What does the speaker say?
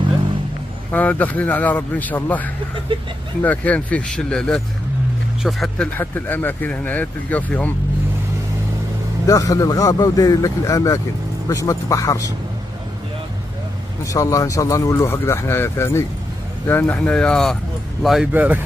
داخلين على ربي ان شاء الله. المكان فيه الشلالات، شوف حتى الأماكن هنايا تلقاو فيهم داخل الغابة ودايرين لك الأماكن باش ما تبحرش. ان شاء الله ان شاء الله نولوا هكذا حنايا ثاني، لأن حنايا الله يبارك.